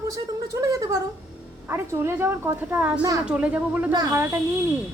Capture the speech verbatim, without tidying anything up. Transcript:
বসে তোমরা চলে যেতে পারো। আরে চলে যাওয়ার কথাটা আসছে না, চলে যাবো বলে তো ভাড়াটা নিইনি।